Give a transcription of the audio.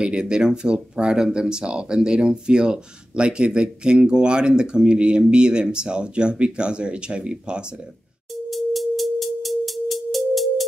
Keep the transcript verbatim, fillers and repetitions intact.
They don't feel proud of themselves, and they don't feel like they can go out in the community and be themselves just because they're H I V positive.